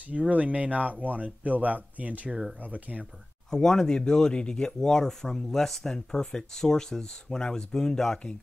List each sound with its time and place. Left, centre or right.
0.1 s speech: right
3.4 s speech: centre